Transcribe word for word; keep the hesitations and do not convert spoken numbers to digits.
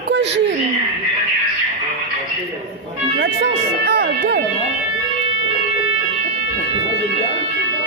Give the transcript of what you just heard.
Aquagym. Maxence, un, deux.